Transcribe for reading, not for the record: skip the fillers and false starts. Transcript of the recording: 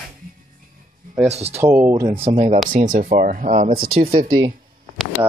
I guess was told and some things I've seen so far. It's a 250.